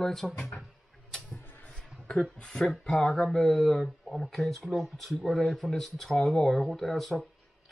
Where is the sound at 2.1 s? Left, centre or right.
Centre.